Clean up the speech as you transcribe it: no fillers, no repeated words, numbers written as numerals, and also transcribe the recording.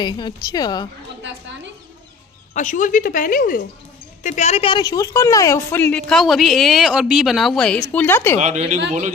अच्छा, और शूज भी तो पहने हुए हो। इतने प्यारे प्यारे शूज कौन लाए हो? फुल लिखा हुआ भी ए और बी बना हुआ है। स्कूल जाते हो? डैडी को बोलो।